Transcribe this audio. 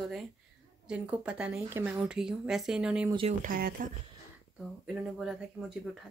रहे हैं जिनको पता नहीं कि मैं उठी हूँ। वैसे इन्होंने मुझे उठाया था, तो इन्होंने बोला था कि मुझे भी उठा।